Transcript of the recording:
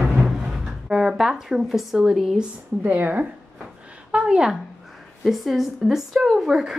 Our bathroom facilities there. Oh yeah, this is the stove we're